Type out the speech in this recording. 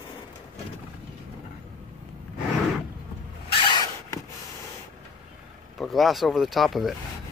Put glass over the top of it.